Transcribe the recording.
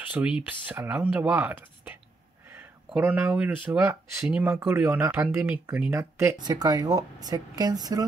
Sweeps around the world って。コロナウイルスは死にまくるようなパンデミックになって世界を席巻する。